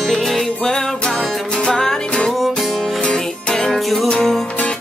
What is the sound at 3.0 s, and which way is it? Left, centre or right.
Music, centre.